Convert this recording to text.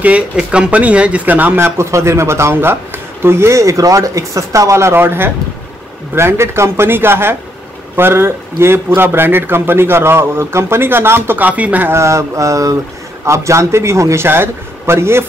के एक कंपनी है जिसका नाम मैं आपको थोड़ा देर में बताऊंगा। तो ये एक रॉड, एक सस्ता वाला रॉड है, ब्रांडेड कंपनी का है, पर ये पूरा ब्रांडेड कंपनी का नाम तो काफ़ी आप जानते भी होंगे शायद, पर ये